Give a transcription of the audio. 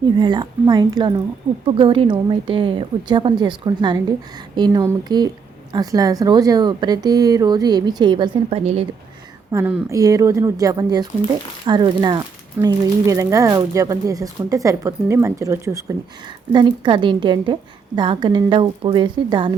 ఈవేళ మా ఇంట్లోనూ ఉప్పు గౌరీ నోము అయితే ఉద్యాపన చేసుకుంటున్నానండి. ఈ నోముకి అసలు రోజు ప్రతిరోజు ఏమీ చేయవలసిన పని లేదు. మనం ఏ రోజున ఉద్యాపన చేసుకుంటే ఆ రోజున మీకు ఈ విధంగా ఉద్యాపన చేసేసుకుంటే సరిపోతుంది, మంచి రోజు చూసుకుని. దానికి కథ ఏంటి అంటే, దాక నిండా ఉప్పు వేసి దాని